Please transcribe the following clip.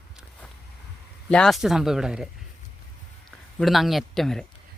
Last സംഭവം ഇവിടെ വരെ, ഇവിടുന്ന് അങ്ങേറ്റം വരെ.